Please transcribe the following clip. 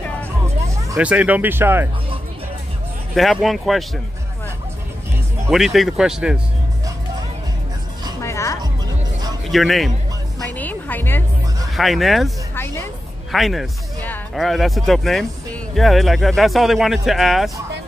They're saying don't be shy. They have one question. What? What do you think the question is? My at? Your name. My name, Highness. Highness? Highness. Highness. Yeah. All right, that's a dope name. Thanks. Yeah, they like that. That's all they wanted to ask.